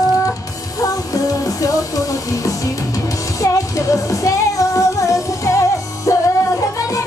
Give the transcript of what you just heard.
ほんのちょっとの自信手と手を合わせて。どこまで。